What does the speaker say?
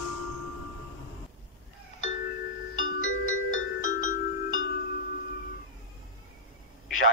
Já.